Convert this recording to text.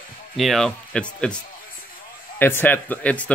You know, it's the